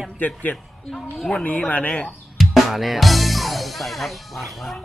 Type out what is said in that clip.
77งวดนี้มาแน่ มาแน่ ใส่ครับว่า